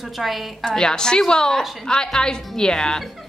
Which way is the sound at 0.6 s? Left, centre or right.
Centre.